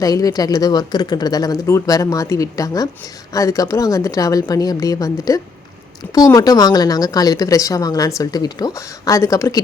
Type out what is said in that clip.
Railway ட்ராக்ல ஏதோ work இருக்குன்றதால வந்து ரூட் வேறு மாற்றி விட்டாங்க. அதுக்கப்புறம் அங்கே வந்து ட்ராவல் பண்ணி அப்படியே வந்துட்டு பூ மட்டும் வாங்கலை, நாங்கள் காலையில் போய் ஃப்ரெஷ்ஷாக வாங்கலாம்னு சொல்லிட்டு விட்டுட்டோம். அதுக்கப்புறம்.